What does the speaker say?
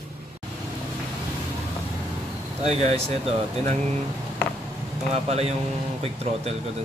Hi guys, ito nga pala yung quick throttle ko dun.